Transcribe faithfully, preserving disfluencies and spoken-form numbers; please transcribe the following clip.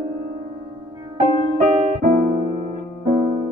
(no speech)